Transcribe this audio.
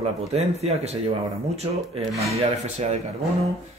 La potencia, que se lleva ahora mucho, manillar FSA de carbono.